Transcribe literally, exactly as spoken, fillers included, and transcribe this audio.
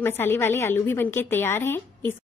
मसाले वाले आलू भी बनके तैयार हैं। इस।